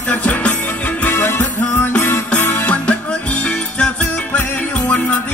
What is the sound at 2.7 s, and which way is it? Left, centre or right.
Music, centre.